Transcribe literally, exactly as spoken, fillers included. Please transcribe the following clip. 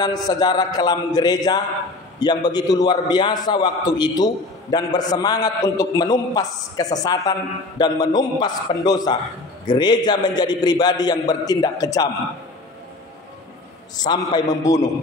Sejarah kelam gereja yang begitu luar biasa waktu itu dan bersemangat untuk menumpas kesesatan dan menumpas pendosa, gereja menjadi pribadi yang bertindak kejam sampai membunuh.